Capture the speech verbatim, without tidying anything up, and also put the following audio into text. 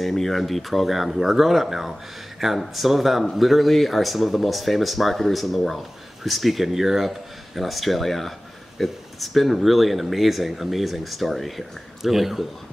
U M D program who are grown up now. And some of them literally are some of the most famous marketers in the world who speak in Europe and Australia. It, it's been really an amazing, amazing story here. Really Yeah. cool.